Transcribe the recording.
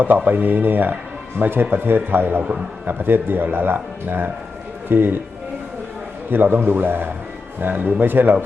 ต่อไปนี้เนี่ยไม่ใช่ประเทศไทยเราประเทศเดียวแล้วล่ะนะฮะ ที่เราต้องดูแลนะหรือไม่ใช่เรา